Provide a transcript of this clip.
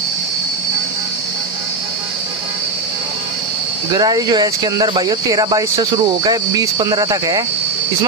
गरारी जो है इसके अंदर भाइयों 13-22 से शुरू होकर 20-15 तक है। इसमें।